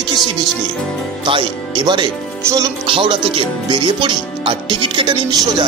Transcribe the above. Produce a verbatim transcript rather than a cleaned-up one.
Sea beach নিয়ে। তাই এবারে চলুন হাওড়া থেকে বেরিয়ে পড়ি আর টিকিট কেটে নিন সোজা।